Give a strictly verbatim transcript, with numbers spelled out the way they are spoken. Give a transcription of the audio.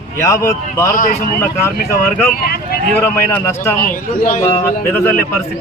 యావత్ భారతదేశం ఉన్న కార్మిక వర్గం తీవ్రమైన నష్టము ఆ, వెదజల్లే పరిస్థితి.